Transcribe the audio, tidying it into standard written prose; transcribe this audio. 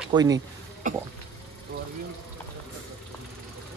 कोई नहीं।